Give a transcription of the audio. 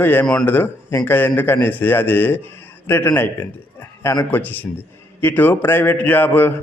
ఏమి ఉండదు, ఇంకా ఎందుకనేసి అది రిటర్న్ అయిపోయింది, వెనక్కి వచ్చేసింది. ఇటు ప్రైవేట్ జాబ్.